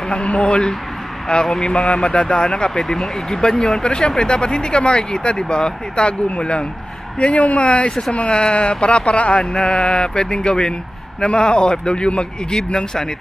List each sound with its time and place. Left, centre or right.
0.1 s speech: left